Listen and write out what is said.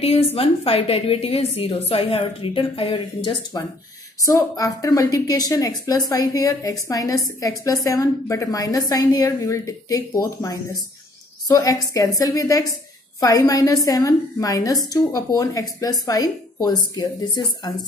Is 1, 5 derivative is 0. So I have written just 1. So after multiplication, x plus 5 here, x minus x plus 7, but a minus sign here, we will take both minus. So x cancel with x, 5 minus 7 minus 2 upon x plus 5 whole square. This is answer.